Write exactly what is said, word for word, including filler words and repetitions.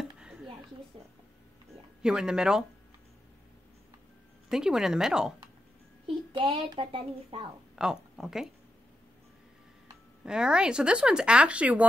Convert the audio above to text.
Yeah, he's yeah. He went in the middle? I think he went in the middle. He did, but then he fell. Oh, okay. All right, so this one's actually one.